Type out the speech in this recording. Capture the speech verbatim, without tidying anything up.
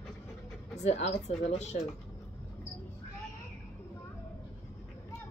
זה ארצה, זה לא שב.